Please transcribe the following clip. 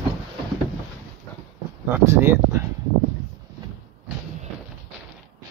Not today.